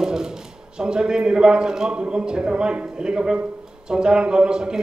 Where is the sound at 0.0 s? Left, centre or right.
Centre.